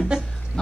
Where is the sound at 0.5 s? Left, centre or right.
Centre.